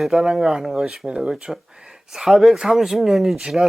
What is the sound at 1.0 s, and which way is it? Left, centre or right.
Speech, centre.